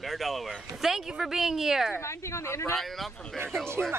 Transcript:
Bear, Delaware. Thank you for being here. Do you mind being on the internet? I'm Brian, and I'm from Bear, Delaware.